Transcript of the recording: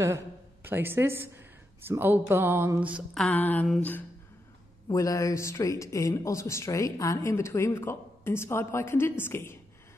Places, some old barns and Willow Street in Oswestry, and in between we've got inspired by Kandinsky.